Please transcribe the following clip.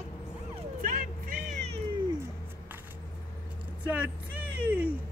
Tati. Tati.